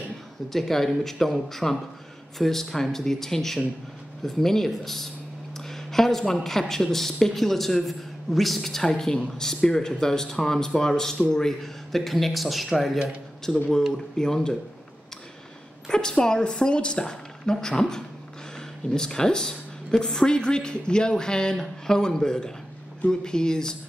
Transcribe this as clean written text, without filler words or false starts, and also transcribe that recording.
The decade in which Donald Trump first came to the attention of many of us. How does one capture the speculative, risk-taking spirit of those times via a story that connects Australia to the world beyond it? Perhaps via a fraudster, not Trump in this case, but Friedrich Johann Hohenberger, who appears